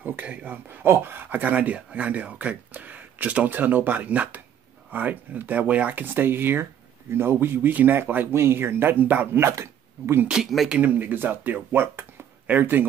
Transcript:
Okay, oh, I got an idea. Okay. Just don't tell nobody nothing. All right? That way I can stay here. You know, we can act like we ain't hear nothing about nothing. We can keep making them niggas out there work. Everything.